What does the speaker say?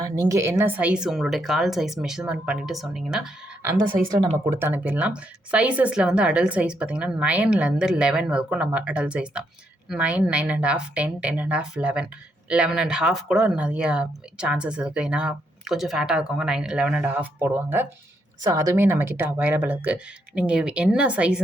நீங்கள் என்ன சைஸ், உங்களுடைய கால் சைஸ் மெஷர்மெண்ட் பண்ணிவிட்டு சொன்னீங்கன்னா அந்த சைஸில் நம்ம கொடுத்து அனுப்பிடலாம். சைஸஸில் வந்து அடல்ட் சைஸ் பார்த்திங்கன்னா 9லேருந்து 11 வரைக்கும் நம்ம அடல்ட் சைஸ் தான். 9, 9.5, 10, 10.5, 11, 11.5 கூட நிறைய சான்சஸ் இருக்குது. ஏன்னா கொஞ்சம் ஃபேட்டாக இருக்கவங்க 9, 11.5 போடுவாங்க. ஸோ அதுவுமே நம்மக்கிட்ட அவைலபிள் இருக்குது. நீங்கள் என்ன சைஸ்.